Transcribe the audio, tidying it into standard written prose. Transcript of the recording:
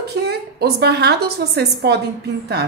Que os barrados vocês podem pintar.